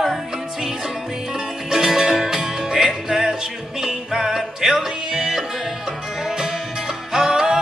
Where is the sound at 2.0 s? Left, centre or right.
Centre.